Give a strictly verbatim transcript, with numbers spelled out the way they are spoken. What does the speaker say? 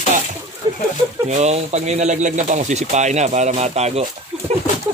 Yung pag may nalaglag na pango, sisipain na para matago.